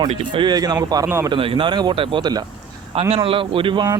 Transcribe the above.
ഓടിക്കും. ഒരു വിചാരിക്കും നമുക്ക് പറന്നു പോകാൻ പറ്റുന്നതായിരിക്കും, അവരങ്ങ് പോട്ടെ, പോകത്തില്ല. അങ്ങനെയുള്ള ഒരുപാട്.